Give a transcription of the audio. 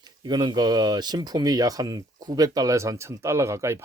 이거는 그 신품이 약 한 900달러에서 한 1000달러 가까이.